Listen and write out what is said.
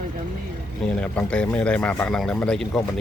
นี่นะครับตั้งแต่ไม่ได้มาปากนังแล้วไม่ได้กินของแบบนี้